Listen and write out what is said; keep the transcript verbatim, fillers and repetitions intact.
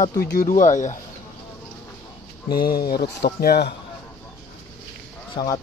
tujuh dua ya. Ini rootstocknya sangat.